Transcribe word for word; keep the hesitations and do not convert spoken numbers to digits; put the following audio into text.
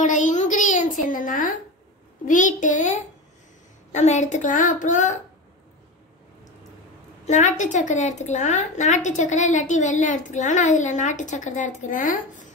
இதோட இன்க்ரீடியன்ஸ் என்னென்னா, வீட்டு நம்ம எடுத்துக்கலாம். அப்புறம் நாட்டு சர்க்கரை எடுத்துக்கலாம். நாட்டு சர்க்கரை இல்லாட்டி வெல்லம் எடுத்துக்கலாம். நான் இதில் நாட்டு சர்க்கரை தான் எடுத்துக்கிறேன்.